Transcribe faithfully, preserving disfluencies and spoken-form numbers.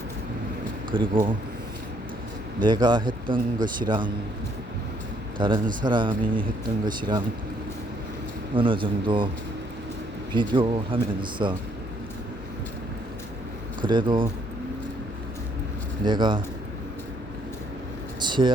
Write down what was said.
그리고 내가 했던 것이랑 다른 사람이 했던 것이랑 어느 정도 비교하면서 그래도 내가.